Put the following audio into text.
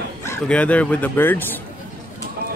Together with the birds.